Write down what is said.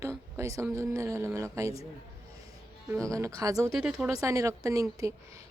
काही समजून नाही राहिलं मला काहीच. बघा ना, खाजवते ते थोडंसं आणि रक्त निघते.